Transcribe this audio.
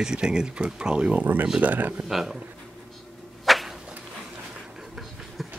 Crazy thing is, Brooke probably won't remember that happened. At all.